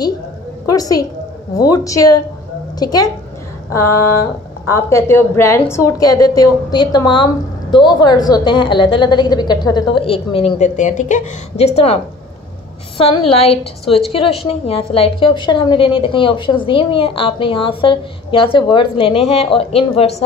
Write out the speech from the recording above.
कुर्सी, would chair, ठीक है। आप कहते हो ब्रांड सूट कह देते हो। तो ये तमाम दो वर्ड्स होते हैं अलग अलग, लेकिन जब इकट्ठे होते हैं तो वो एक मीनिंग देते हैं, ठीक है। जिस तरह सनलाइट, सूरज की रोशनी, यहाँ से लाइट के ऑप्शन हमने लेनी है। देखें ये ऑप्शंस दी हुई हैं, आपने यहाँ से वर्ड्स लेने हैं और इन वर्ड्स।